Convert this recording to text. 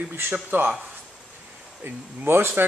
To be shipped off. And most